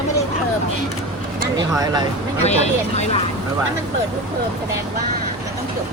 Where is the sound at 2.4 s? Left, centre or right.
Left.